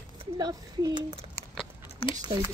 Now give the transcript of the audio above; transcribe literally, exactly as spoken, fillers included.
Fluffy. You stay.